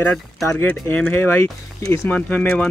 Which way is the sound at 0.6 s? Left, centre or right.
Left.